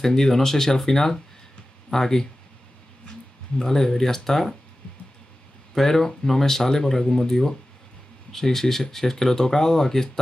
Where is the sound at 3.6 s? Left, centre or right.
Centre.